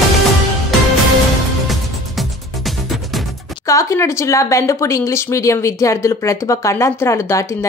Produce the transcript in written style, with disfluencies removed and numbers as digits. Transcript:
కాకినాడ జిల్లా Bendapudi English medium విద్యార్థులు ప్రతిభ ఖండాంతరాలు దాటిందని.